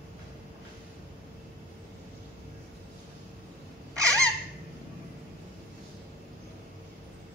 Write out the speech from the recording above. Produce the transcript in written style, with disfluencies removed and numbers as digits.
(no speech)